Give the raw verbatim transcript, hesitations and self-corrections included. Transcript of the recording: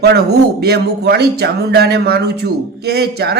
પણ હું બે મુખવાળી ચામુંડાને માનું છું કે હે ચારણ.